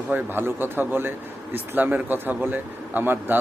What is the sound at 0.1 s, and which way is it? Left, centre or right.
A man's voice, right.